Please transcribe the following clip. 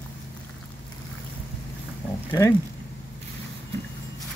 Okay.